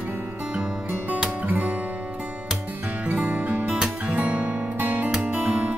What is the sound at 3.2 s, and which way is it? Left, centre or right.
Music, right.